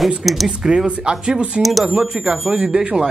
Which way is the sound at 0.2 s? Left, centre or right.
Centre.